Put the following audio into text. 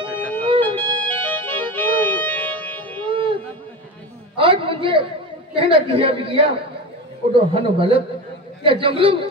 आज म्हणजे कहना किया भी गया ओडो हनो बालक या जंगलुम।